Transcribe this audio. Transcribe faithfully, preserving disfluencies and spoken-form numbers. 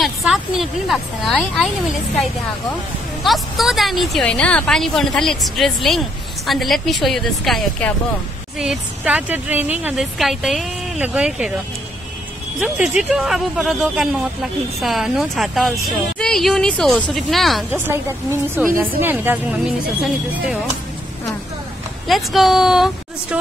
सात मिनट पनि भएको छैन है। अहिले मैले स्काई देखाएको, कस्तो दामी थियो होइन। पानी पर्नु थाल्यो, it's drizzling. अन्त let me show you the sky. Okay, अब it's started raining. अन्त स्काई त ए गयो खेर। जाउँ त्यो छिटो, अब पर दोकानमा मत लाग्छ। नो छाता अल्सो। चाहिँ युनिसो हो सुदीप न, just like that Miniso जान्छ नि हामी दार्जिलिङमा, मिनिसो छ नि, त्यस्तै हो। Let's go.